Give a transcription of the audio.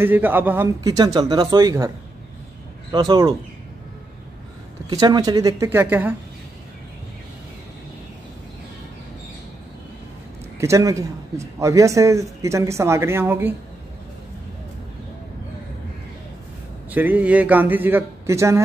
जी का। अब हम किचन चलते हैं, रसोई घर, रसोड़ू। तो किचन में चलिए देखते क्या क्या है किचन में। क्या ऑब्वियस है किचन की सामग्रियां होगी। चलिए ये गांधी जी का किचन है।